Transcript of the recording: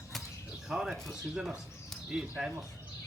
খাওয়ার একটা সিজন আছে, এই টাইম আছে।